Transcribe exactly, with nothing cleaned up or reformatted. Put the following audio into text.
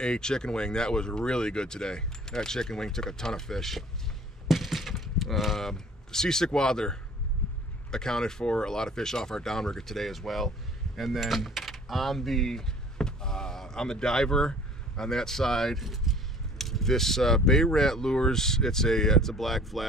A chicken wing, that was really good today. That chicken wing took a ton of fish. Um, Seasick Waddler accounted for a lot of fish off our downrigger today as well. And then on the uh, on the diver on that side, this uh, Bay Rat Lures, it's a it's a black flag.